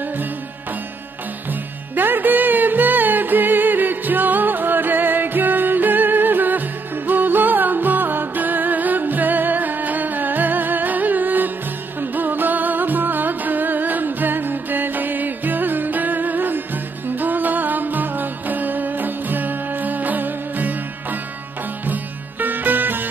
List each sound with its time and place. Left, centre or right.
1.5 s music: right
21.8 s sitar: right